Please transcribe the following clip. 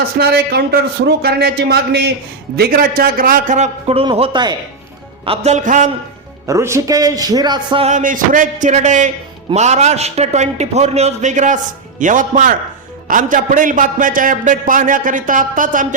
असणारे काउंटर सुरू करण्याची मागणी दिग्रसच्या ग्राहकांकडून होत आहे. अफजल खान, ऋषिकेश हिरासह मी सुरेश चिरडे, महाराष्ट्र 24 न्यूज, दिग्रस, यवतमाळ. आमच्या पुढील बातम्याच्या अपडेट पाहण्याकरिता आत्ताच आमच्या.